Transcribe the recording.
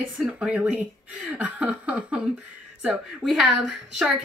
Nice and oily. So we have Shark.